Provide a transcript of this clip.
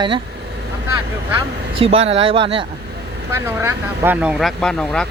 นะ อำนาจอยู่ครับ ชื่อบ้านอะไรบ้านเนี้ย บ้านหนองรักครับ บ้านหนองรักบ้านหนองรัก